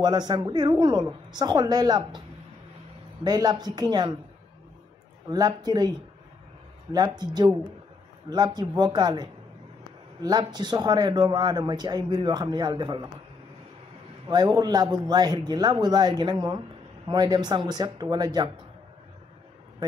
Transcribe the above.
Wala sangu déedéet, waxul loolu. Sa xol day laab, day laab ci kiñaan, laab ci rëy, laab ci jëw, laab ci bokkaale, laab ci soxoree doomu aadama ci ay mbir yoo xam ne Yàlla defal na ko. Waaye waxul laabu zaahir gi. Laabu zaahir gi nag moom mooy dem sangu set wala jàpp.